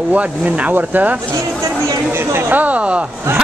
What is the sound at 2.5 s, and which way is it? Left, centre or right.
Speech, right.